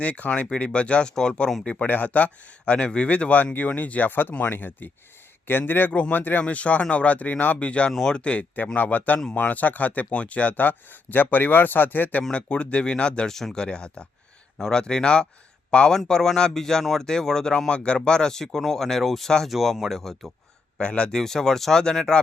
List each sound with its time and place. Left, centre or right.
0.0 s speech: left
6.4 s speech: left
10.5 s speech: left
12.3 s speech: left
19.5 s speech: centre
20.7 s speech: left
21.2 s speech: centre